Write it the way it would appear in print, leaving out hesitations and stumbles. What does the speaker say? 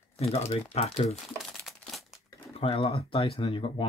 You've got a big pack of quite a lot of dice, and then you've got one.